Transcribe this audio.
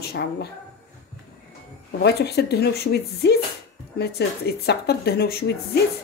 ان شاء الله. وبغيتو حتى دهنوا بشوية الزيت، ملي يتسقطر دهنوا بشوية الزيت.